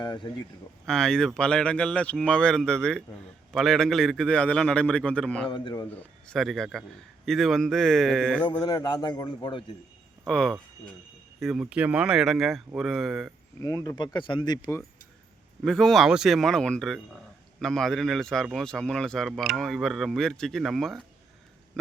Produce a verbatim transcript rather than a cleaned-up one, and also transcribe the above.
செஞ்சுக்கிட்டு இருக்கோம். ஆ, இது பல இடங்களில் சும்மாவே இருந்தது. ஆமாம். பல இடங்கள் இருக்குது. அதெல்லாம் நடைமுறைக்கு வந்துடுமா? வந்துடும் வந்துடும். சரி காக்கா, இது வந்து முத முதல்ல நான் தான் கொண்டு வந்து போட வச்சது. ஓ, ம். இது முக்கியமான இடங்க. ஒரு மூன்று பக்க சந்திப்பு மிகவும் அவசியமான ஒன்று. நம்ம அதிரநிலை சார்பாகவும் சமூக நல சார்பாகவும் இவரோட முயற்சிக்கு நம்ம.